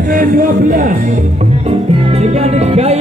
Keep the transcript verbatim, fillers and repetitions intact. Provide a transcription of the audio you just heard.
Dua belas dengan gaya.